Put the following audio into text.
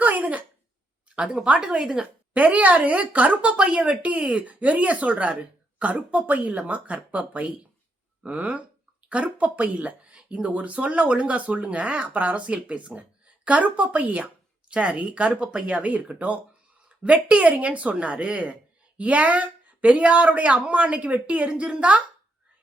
வைதுங்க, அதுங்க பாட்டுக்கு வைதுங்க. பெரியாரு கருப்ப பைய வெட்டி எரிய சொல்றாரு. கருப்ப பை இல்லம்மா, கற்பப்பை. கருப்பப்பை இல்ல. இந்த ஒரு சொல்ல ஒழுங்கா சொல்லுங்க, அப்புறம் அரசியல் பேசுங்க. கருப்ப பையா, சரி கருப்ப பையாவே இருக்கட்டும், வெட்டி எறிங்கன்னு சொன்னாரு. ஏன் பெரியாருடைய அம்மா அன்னைக்கு வெட்டி எரிஞ்சிருந்தா?